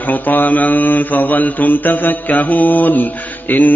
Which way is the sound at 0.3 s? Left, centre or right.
Left.